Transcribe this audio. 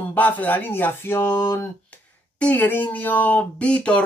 Bombazo de alineación, Tigrinho, Vitor.